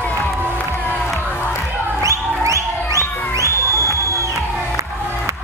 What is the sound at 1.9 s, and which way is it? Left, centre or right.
Music, right.